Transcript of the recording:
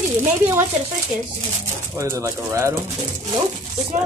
Maybe it went to the circus. What is it, like a rattle? Nope. It's not.